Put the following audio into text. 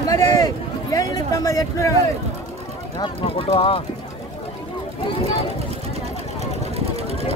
750 800. கொட்டு வா.